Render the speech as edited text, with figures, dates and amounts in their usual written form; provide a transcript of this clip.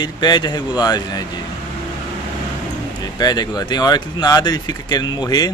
Ele perde a regulagem, né? Ele perde a regulagem. Tem hora que do nada ele fica querendo morrer.